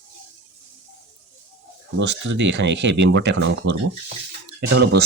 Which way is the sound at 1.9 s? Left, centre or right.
Right.